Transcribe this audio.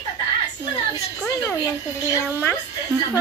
School na si Liam, ma.